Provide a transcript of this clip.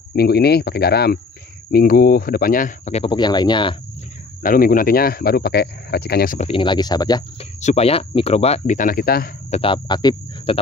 Minggu ini pakai garam, minggu depannya pakai pupuk yang lainnya. Lalu minggu nantinya baru pakai racikan yang seperti ini lagi sahabat ya, supaya mikroba di tanah kita tetap aktif, tetap.